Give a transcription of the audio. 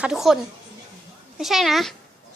คะทุกคน ไม่ใช่นะ